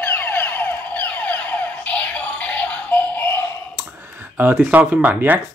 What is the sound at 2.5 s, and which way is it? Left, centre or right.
Music, centre.